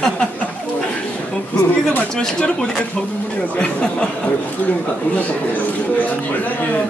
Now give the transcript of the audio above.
포스팅에서 봤지만 실제로 보니까 더 눈물이 나죠. 아니, 바꾸려니까 돈이 아깝더라고요. 아니 이게.